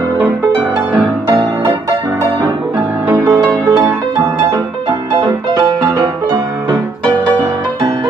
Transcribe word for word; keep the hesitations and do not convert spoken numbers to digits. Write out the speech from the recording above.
(no speech)